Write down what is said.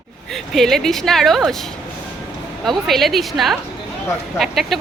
ফেলে দিস না আরস বাবু, ফেলে দিস না, একটা একটা।